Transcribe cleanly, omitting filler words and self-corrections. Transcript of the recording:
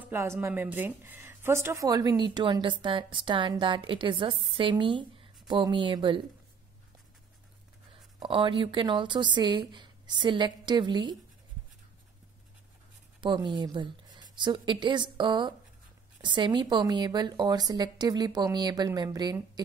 Plasma membrane. First of all, we need to understand that it is a semi-permeable, or you can also say selectively permeable. So it is a semi-permeable or selectively permeable membrane.